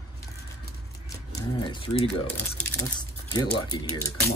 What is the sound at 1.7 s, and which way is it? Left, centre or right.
Speech, centre.